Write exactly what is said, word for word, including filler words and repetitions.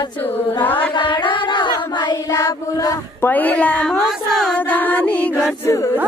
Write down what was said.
पहिला म सावधानी गर्छु।